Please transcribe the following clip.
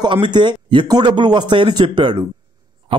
అమ్మితే ఎక్కువ డబ్బులు వస్తాయని చెప్పాడు.